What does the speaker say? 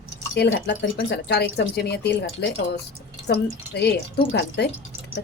तेल घातलात तरी पण चालेल. 4 एक चमचे मी तेल घातलंय, हे तूप घालतंय. तर.